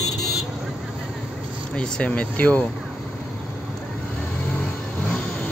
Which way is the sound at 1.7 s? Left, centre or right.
Centre.